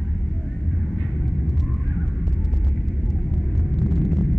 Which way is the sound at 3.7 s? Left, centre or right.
Centre.